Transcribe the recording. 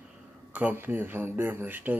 Companies from different states.